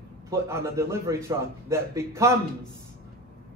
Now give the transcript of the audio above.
Put on a delivery truck that becomes.